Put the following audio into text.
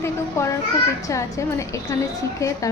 থেকেও করার খুব ইচ্ছা আছে, মানে এখানে শিখে।